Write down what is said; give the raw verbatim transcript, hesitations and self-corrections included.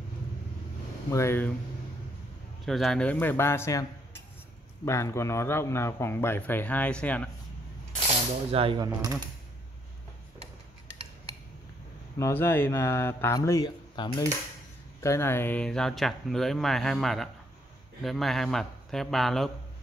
mười, chiều dài lưỡi mười ba xăng ti mét. Bàn của nó rộng là khoảng bảy phẩy hai xăng ti mét ạ. Và độ dày của nó này. Nó dày là tám ly ạ, tám ly. Cây này dao chặt, lưỡi mài hai mặt ạ. Lưỡi mài hai mặt, thép ba lớp.